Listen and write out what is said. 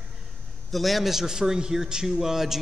The Lamb is referring here to